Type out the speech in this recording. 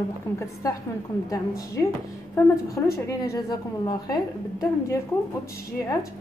ربحكم كتستحق منكم الدعم والتشجيع، فما تبخلوش علينا جزاكم الله خير بالدعم ديالكم والتشجيعات.